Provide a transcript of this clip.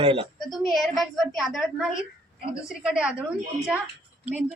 तर तुम्ही एअरबॅग्स वरती आदळत नाहीत आणि दुसरीकडे आदळून तुमच्या मेंदू.